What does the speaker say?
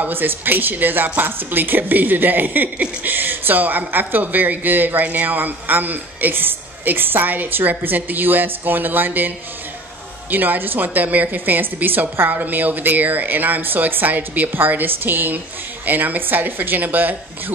I was as patient as I possibly could be today. So I feel very good right now. I'm excited to represent the U.S. going to London. You know, I just want the American fans to be so proud of me over there, and I'm so excited to be a part of this team. And I'm excited for Djeneba, who